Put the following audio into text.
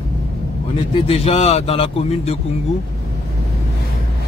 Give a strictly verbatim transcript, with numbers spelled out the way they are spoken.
On était déjà dans la commune de Koungou.